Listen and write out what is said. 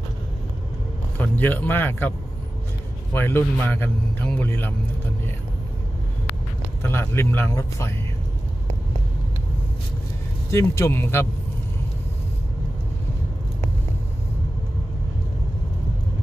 คนเยอะมากครับ วัยรุ่นมากันทั้งบุรีรัมย์ตอนนี้ ตลาดริมรางรถไฟ จิ้มจุ่มครับ